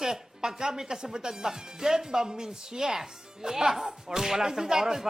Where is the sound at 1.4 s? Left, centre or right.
Centre.